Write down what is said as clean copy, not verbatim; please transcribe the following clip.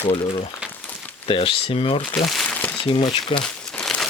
Кольору теж сімерка, сімочка.